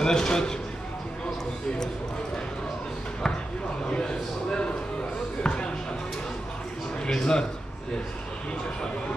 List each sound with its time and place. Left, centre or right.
0.0 s a man's voice: centre
3.9 s a sound: left
5.4 s music: left
7.1 s a man's voice: centre